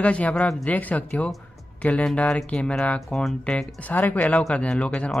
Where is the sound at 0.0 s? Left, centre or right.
Centre.